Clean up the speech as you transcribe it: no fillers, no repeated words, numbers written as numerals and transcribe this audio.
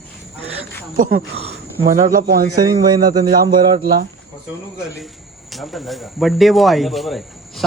मला वाटलं स्पॉन्सरिंग बहीण, आता जाम बरं वाटला. फसवणूक झाली. Birthday boy. बरोबर आहे.